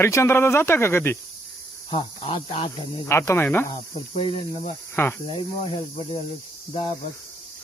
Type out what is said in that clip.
हरिश्चंद्राला जाता का कधी? हा, आता आता नाही. आता नाही ना? हा, पण पहिल्यांदा लई मग हेल्पट झालं 10-5.